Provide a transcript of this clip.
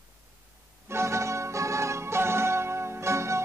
(no speech)